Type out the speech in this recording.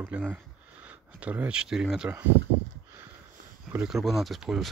длины, вторая 4 метра. Поликарбонат используется.